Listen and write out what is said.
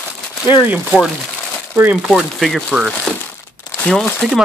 Very important, very important figure for, you know, let's take him out.